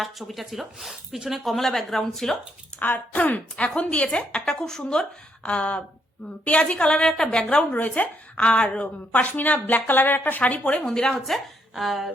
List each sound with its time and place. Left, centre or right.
0.0 s a woman's voice: centre
2.7 s a woman's voice: left
3.6 s a woman's voice: left
4.4 s a woman's voice: centre
7.7 s a woman's voice: left
9.1 s a woman's voice: left
10.6 s a woman's voice: centre